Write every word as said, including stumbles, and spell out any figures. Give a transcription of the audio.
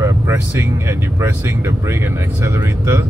Pressing and depressing the brake and accelerator.